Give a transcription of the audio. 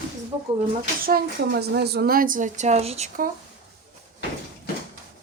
З боковими кишеньками, знизу на затяжечках.